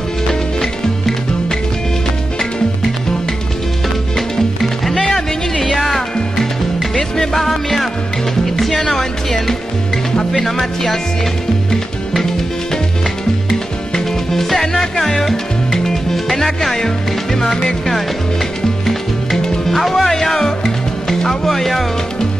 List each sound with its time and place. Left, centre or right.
0.3 s music: centre
4.4 s music: centre
10.4 s speech: centre
13.9 s music: centre
16.3 s music: centre
16.7 s speech: centre
19.7 s speech: centre
20.3 s music: centre